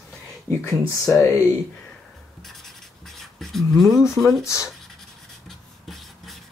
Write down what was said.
You can say movement.